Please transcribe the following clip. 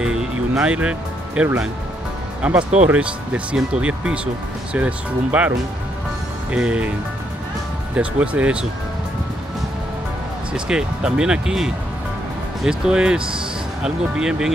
United Airlines. Ambas torres de 110 pisos se derrumbaron después de eso. Así es que también aquí esto es algo bien, bien.